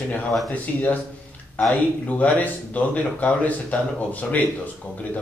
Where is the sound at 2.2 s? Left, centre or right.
Left.